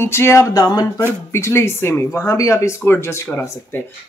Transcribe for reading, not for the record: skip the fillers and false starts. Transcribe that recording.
नीचे आप दामन पर पिछले हिस्से में वहां भी आप इसको एडजस्ट करा सकते हैं।